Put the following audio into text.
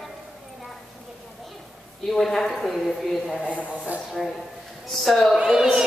You wouldn't have to clean it if you didn't have animals, that's right. So it was.